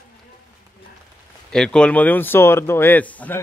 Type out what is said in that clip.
El colmo de un sordo es.